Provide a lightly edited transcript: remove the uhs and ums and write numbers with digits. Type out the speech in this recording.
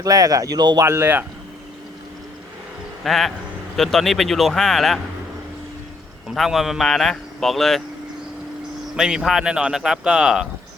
แรกๆอ่ะยูโร 1 เลยอ่ะ นะฮะจนตอนนี้เป็นยูโร 5 แล้ว ผมทำกันมานะ บอกเลย ไม่มีพลาดแน่นอนนะครับ ก็